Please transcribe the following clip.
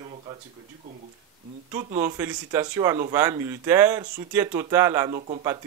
Démocratique du Congo. Toutes nos félicitations à nos vaillants militaires, soutien total à nos compatriotes.